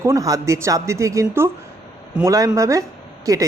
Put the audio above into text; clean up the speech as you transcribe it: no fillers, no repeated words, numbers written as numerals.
দেখুন, হাত দিয়ে চাপ দিতেই কিন্তু মোলায়েমভাবে কেটে।